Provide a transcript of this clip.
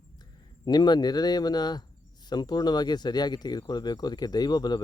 ನಿಮ್ಮ ನಿರ್ಣಯವನ್ನು ಸಂಪೂರ್ಣವಾಗಿ ಸರಿಯಾಗಿ ತೆಗೆದುಕೊಳ್ಬೇಕು. ಅದಕ್ಕೆ ದೈವ ಬಲ.